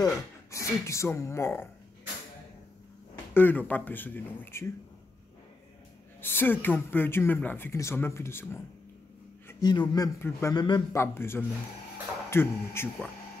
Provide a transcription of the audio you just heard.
Ceux qui sont morts, eux n'ont pas besoin de nourriture. Ceux qui ont perdu même la vie, qui ne sont même plus de ce monde, ils n'ont même pas besoin même de nourriture, quoi.